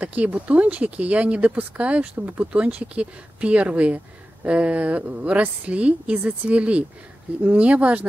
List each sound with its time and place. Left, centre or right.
0.0 s a woman's voice: right
2.5 s a woman's voice: right